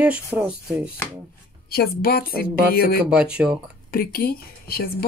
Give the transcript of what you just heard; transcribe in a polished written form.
Ешь просто и все. Сейчас бац и белый. Бац и кабачок. Прикинь, сейчас.